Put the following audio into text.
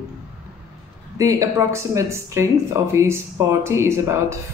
The approximate strength of his party is about